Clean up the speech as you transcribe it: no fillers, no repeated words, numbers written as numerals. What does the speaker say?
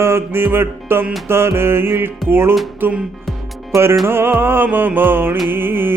അഗ്നിവെട്ടം തലയിൽ കൊളുത്തും പരിണാമമാണീ.